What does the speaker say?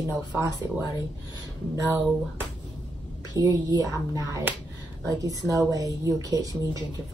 No faucet water. No. Period. I'm not. Like, it's no way you'll catch me drinking.